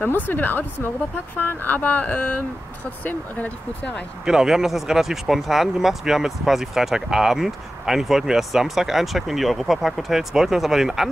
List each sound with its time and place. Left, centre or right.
0.0 s speech: left
4.3 s speech: centre